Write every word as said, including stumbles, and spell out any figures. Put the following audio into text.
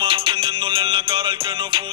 Prendiéndole en la cara al que no fuma.